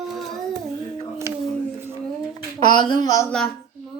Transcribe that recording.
Aldım valla.